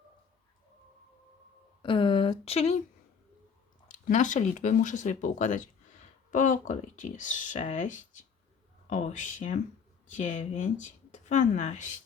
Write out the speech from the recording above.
Czyli nasze liczby muszę sobie poukładać po kolei. Czyli jest 6, 8, 9, 12.